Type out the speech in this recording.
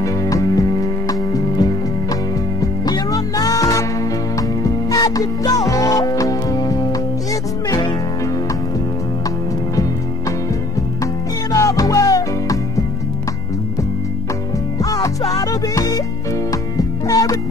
Hear a knock at your door, it's me. In other words, I'll try to be everything.